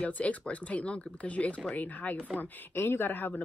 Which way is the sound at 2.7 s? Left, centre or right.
Left.